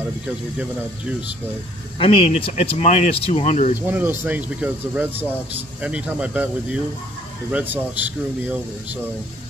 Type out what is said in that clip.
It because we're giving up juice, but I mean, it's minus 200. It's one of those things because the Red Sox, anytime I bet with you, the Red Sox screw me over. So.